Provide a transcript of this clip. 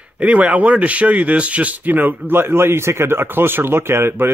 Anyway, I wanted to show you this, just, you know, let you take a closer look at it, but